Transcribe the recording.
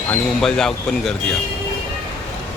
आणि मुंबई जाऊक पण गर्दी आहे.